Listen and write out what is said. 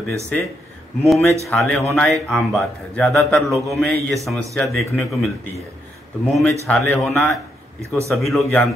से मुंह में छाले होना एक आम बात है। ज़्यादातर लोगों में ये समस्या देखने को मिलती है। तो मुंह में छाले होना, इसको सभी लोग जानते।